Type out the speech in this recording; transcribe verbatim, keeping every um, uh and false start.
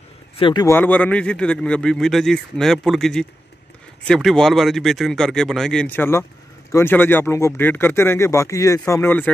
Safety वाल वगैरह नहीं थी, लेकिन अभी उम्मीद है जी नए पुल की जी सेफ्टी वाल वगैरह जी बेहतरीन करके बनाएंगे इंशाल्लाह। तो इंशाल्लाह जी आप लोगों को अपडेट करते रहेंगे। बाकी ये सामने वाले साइड।